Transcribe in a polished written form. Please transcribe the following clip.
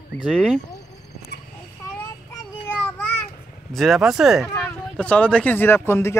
জি, giraffe আছে? তো চলো দেখি জিরাফ কোন দিকে।